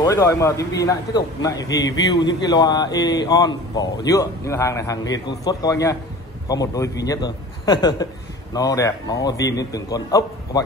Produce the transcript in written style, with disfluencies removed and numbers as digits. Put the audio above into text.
Tối rồi MTV lại tiếp tục lại review những cái loa Eon vỏ nhựa, nhưng hàng này hàng liền công suất các bác nhá. Có một đôi duy nhất thôi. Nó đẹp, nó zin đến từng con ốc các bác.